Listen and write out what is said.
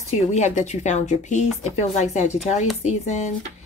Two, we have that you found your peace. It feels like Sagittarius season.